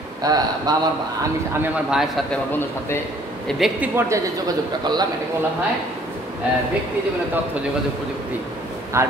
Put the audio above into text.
বা আমি আমার ভাইয়ের সাথে, আমার বন্ধুর সাথে এই ব্যক্তি পর্যায়ে যে যোগাযোগটা করলাম, এটাকে বলা হয় ব্যক্তি জীবনের তথ্য যোগাযোগ প্রযুক্তি। আর